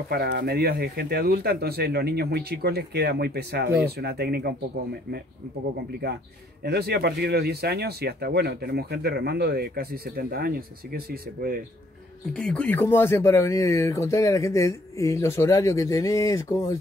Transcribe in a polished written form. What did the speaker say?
Para medidas de gente adulta, entonces los niños muy chicos les queda muy pesado y es una técnica un poco complicada. Entonces sí, a partir de los 10 años y hasta, bueno, tenemos gente remando de casi 70 años, así que sí se puede. ¿Y cómo hacen para venir? Contarle a la gente los horarios que tenés, cómo,